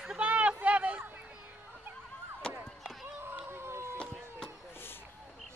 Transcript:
The ball, Seven.